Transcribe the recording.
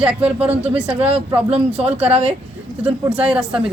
जॅकवेलपर्यंत तुम्ही सगळं problem solve करावे, तिथून पुढचाही रस्ता मी.